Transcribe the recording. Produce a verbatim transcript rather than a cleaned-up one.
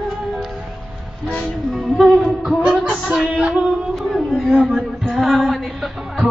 May malungkot sa iyong mga mata.